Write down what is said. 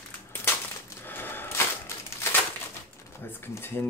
Let's continue.